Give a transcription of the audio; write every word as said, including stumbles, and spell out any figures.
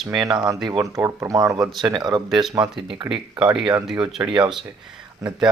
મેના આંધી વંટોળ પ્રમાણ વધશે ને અરબ દેશમાંથી નીકળી કાળી આંધીઓ ચડી આવશે અને.